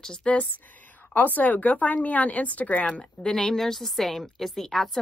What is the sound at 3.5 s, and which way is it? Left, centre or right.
A woman's voice, centre.